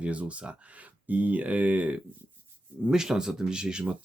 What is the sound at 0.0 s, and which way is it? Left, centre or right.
Speech, right.